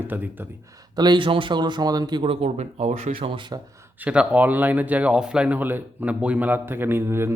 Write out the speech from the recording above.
ইত্যাদি ইত্যাদি। তাহলে এই সমস্যাগুলোর সমাধান কী করে করবেন? অবশ্যই সমস্যা, সেটা অনলাইনের জায়গায় অফলাইনে হলে, মানে বইমেলার থেকে নিয়ে নিলেন।